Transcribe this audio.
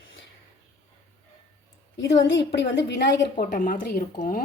இது வந்து இப்படி வந்து விநாயகர் போட்ட மாதிரி இருக்கும்.